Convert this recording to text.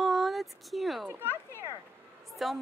Oh, that's cute. What you got there? So